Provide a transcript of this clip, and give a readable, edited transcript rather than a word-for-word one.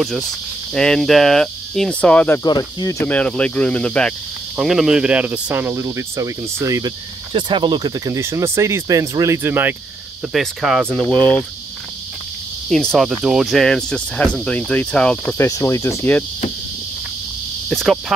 Gorgeous. And inside they've got a huge amount of legroom in the back. I'm going to move it out of the sun a little bit so we can see, but just have a look at the condition. Mercedes-Benz really do make the best cars in the world. Inside the door jambs just hasn't been detailed professionally just yet. It's got